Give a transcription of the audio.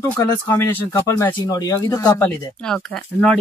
Two colours combination, couple matching ನೋಡಿ. ಇವಾಗ ಇದು ಕಪಲ್ ಇದೆ. ನೋಡಿ.